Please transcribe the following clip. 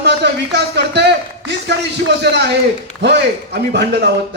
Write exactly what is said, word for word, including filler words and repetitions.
धर्माचा विकास करते, तीच खरी शिवसेना आहे. होय, आम्ही भांडण लावत नाही.